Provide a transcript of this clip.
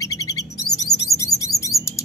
(no speech)